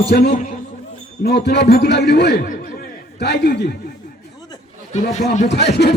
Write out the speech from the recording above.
No, तुला भूक लागली होय? काय देऊ ती तुला? बांबू काय?